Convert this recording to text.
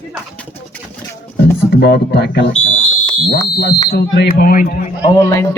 ಸುತ್ತವಾದ tackle. 1 + 2 3 point. Online.